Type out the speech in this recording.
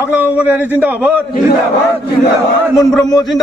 Hagrama महिलारि जिन्दाबाद, जिन्दाबाद, जिन्दाबाद। प्रमद ब्रह्म।